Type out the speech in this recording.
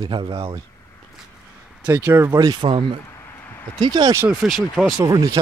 Lehigh Valley. Take care, everybody, from, I think I actually officially crossed over into